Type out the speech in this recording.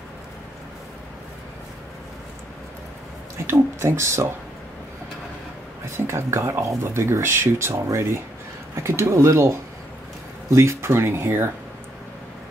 I don't think so. I think I've got all the vigorous shoots already. I could do a little leaf pruning here.